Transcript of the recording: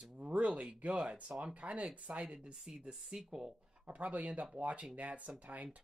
Really good. So I'm kind of excited to see the sequel. I'll probably end up watching that sometime.